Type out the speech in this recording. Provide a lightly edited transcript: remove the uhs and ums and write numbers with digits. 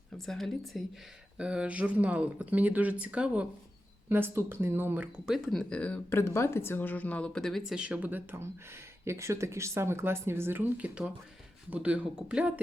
Взагалі цей журнал, от мені дуже цікаво наступний номер купити, придбати цього журналу, подивитися, що буде там. Якщо такі ж самі класні візерунки, то буду його купляти.